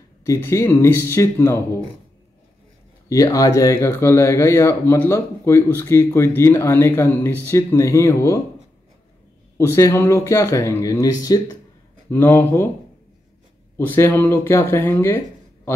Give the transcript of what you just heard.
तिथि निश्चित न हो, ये आ जाएगा कल आएगा, या मतलब कोई उसकी कोई दिन आने का निश्चित नहीं हो, उसे हम लोग क्या कहेंगे? निश्चित न हो उसे हम लोग क्या कहेंगे?